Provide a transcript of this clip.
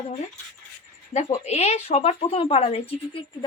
ধরে দেখো, এ সবার প্রথমে পালাবে। চিকিকে একটু।